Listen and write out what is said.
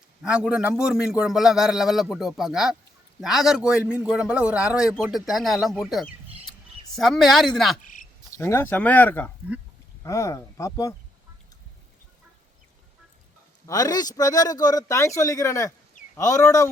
நான் கூட நம்பூர் மீன் குழம்பெல்லாம் வேறு லெவலில் போட்டு வைப்பாங்க. நாகர்கோயில் மீன் குழம்பெல்லாம் ஒரு அரவையை போட்டு தேங்காய் எல்லாம் போட்டு செம்மையாக இருக்குதுண்ணா. எங்க செம்மையா இருக்கா? ஆ பாப்போம். ஹரிஷ் பிரதருக்கு ஒரு thanks சொல்லிக்கிறேனே. அவரோட.